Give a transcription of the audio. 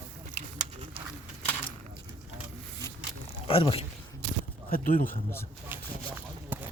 Hadi bakayım. Hadi doyurun karnınızı.